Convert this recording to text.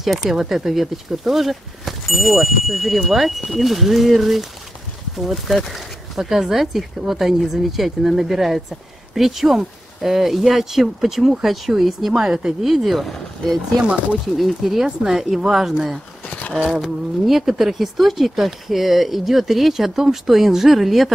Сейчас я вот эту веточку тоже. Вот, созревать инжиры. Вот как показать их. Вот они замечательно набираются. Причем я почему хочу и снимаю это видео. Тема очень интересная и важная. В некоторых источниках идет речь о том, что инжир летом